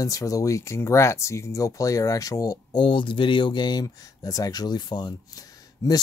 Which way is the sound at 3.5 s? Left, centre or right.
Left.